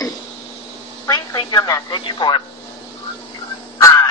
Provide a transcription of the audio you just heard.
Please leave your message for.